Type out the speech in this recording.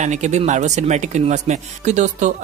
आने के भी Marvel cinematic universe में। क्योंकि दोस्तों।